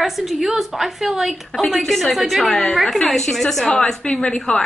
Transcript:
To yours, but I feel like, oh my goodness, I don't even recognize I think she's just hot. It's been really hot.